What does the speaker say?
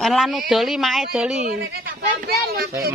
Lan doli mae doli.